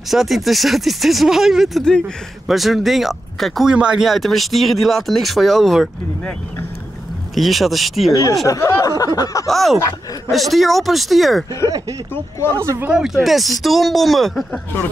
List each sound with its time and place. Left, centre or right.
0.1 s speech: centre
3.7 s speech: centre
7.3 s speech: centre
8.1 s a sound: left
9.5 s speech: centre
12.5 s speech: right
12.9 s speech: centre